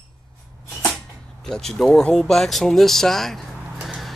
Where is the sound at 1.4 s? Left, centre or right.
Centre.